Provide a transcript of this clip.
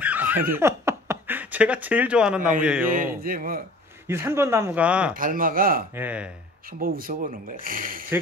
아니, 제가 제일 좋아하는 나무예요. 이게 이제 뭐 이 산벚나무가 달마가 예. 한번 웃어보는 거예요.